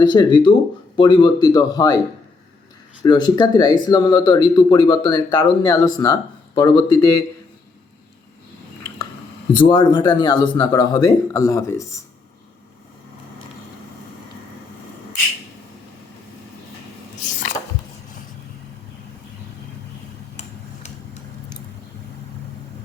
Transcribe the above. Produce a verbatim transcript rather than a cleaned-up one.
বাংলাদেশের ঋতু পরিবর্তিত হয়। প্রিয় শিক্ষার্থীরা, এই ছিল মূলত ঋতু পরিবর্তনের কারণ নিয়ে আলোচনা। পরবর্তীতে জোয়ার ভাটা নিয়ে আলোচনা করা হবে। আল্লাহ হাফেজ।